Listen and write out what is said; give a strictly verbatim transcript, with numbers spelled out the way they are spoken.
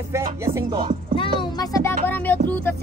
Fé e é sem dó. Não, mas sabe agora, meu truta.